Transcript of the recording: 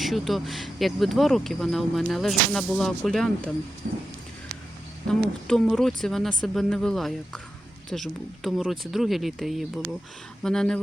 То якби 2 роки вона у мене, але ж вона була окулянтом. Тому в тому році вона себе не вела, як це ж в тому році друге літо її було. Вона не